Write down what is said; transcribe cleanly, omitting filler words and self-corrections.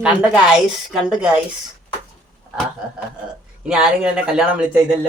കണ്ട ഗായ്സ്, കണ്ട ഗായ്സ്. ഇനി ആരെങ്കിലും എന്നെ കല്യാണം വിളിച്ചാൽ ഇതെല്ലാം.